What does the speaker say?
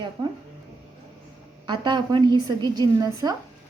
आता आपण ही सगळी जिन्नस.